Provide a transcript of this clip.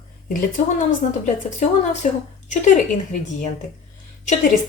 І для цього нам знадобляться всього-навсього 4 інгредієнти. 400